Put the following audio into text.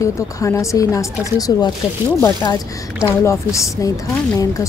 हूँ तो खाना से ही, नाश्ता से ही शुरुआत करती हूँ। बट आज राहुल ऑफिस नहीं था, नयन का।